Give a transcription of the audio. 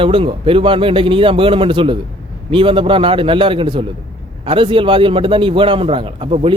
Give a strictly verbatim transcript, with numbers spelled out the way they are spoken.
விடுங்க. பெரும்பான்மை இன்றைக்கு நீ தான் வேணுமென்று சொல்லுது, நீ வந்தப்புறம் நாடு நல்லா இருக்குன்னு சொல்லுது. அரசியல்வாதிகள் மட்டும்தான் நீ வேணாம்ன்றாங்க. அப்போ வெளி.